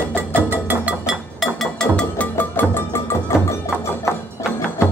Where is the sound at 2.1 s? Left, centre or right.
Left.